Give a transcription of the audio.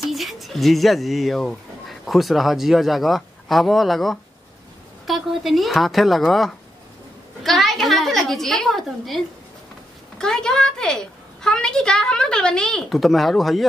जीजा जी ओ खुश रह, जियो जाग, आबो लागो। का कहतनी? हाथे लगो। काहे के हाथे लगी जी? का कहतनी? काहे के हाथे? हमने की का हमर गल बनी। तू तो मेहरू हइये।